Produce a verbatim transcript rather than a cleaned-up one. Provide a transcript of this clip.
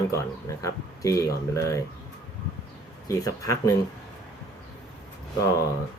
ก่อนนะครับ จี้ก่อนไปเลย จี้สักพักหนึ่ง ก็